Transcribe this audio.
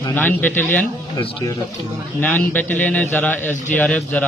9 battalion, 9 ব্যাটালিয়নে যারা SDRF যারা।